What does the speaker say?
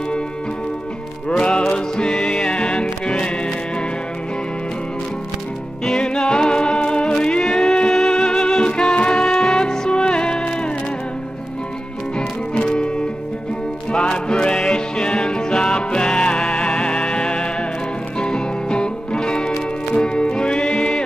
Rosy and grim. You know you can't swim. Vibrations are bad. We